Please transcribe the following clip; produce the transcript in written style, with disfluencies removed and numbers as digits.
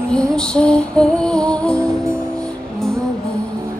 有些黑暗，我们。